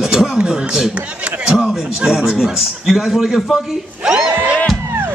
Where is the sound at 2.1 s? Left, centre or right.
Centre.